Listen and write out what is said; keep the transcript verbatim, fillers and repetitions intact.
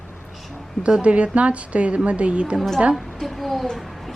Що? До дев'ятнадцятої ми доїдемо, Ну, да? Типу,